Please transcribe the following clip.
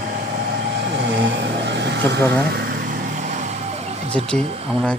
উত্তরপাড়ায়, যেটি আমরা।